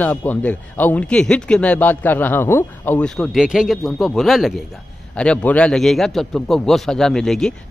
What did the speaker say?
आपको हम देख, और उनके हित की मैं बात कर रहा हूँ और उसको देखेंगे तो उनको बुरा लगेगा। अरे बुरा लगेगा तो तुमको वो सज़ा मिलेगी।